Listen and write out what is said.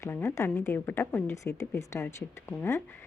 தண்ணி தேவைப்பட்டால் கொஞ்சம் சேர்த்து பேஸ்ட்டாக அரைச்சி எடுத்துக்கோங்க.